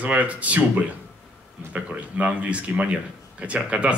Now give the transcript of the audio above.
Называют тюбы, на такой, на английский манер. Хотя кататься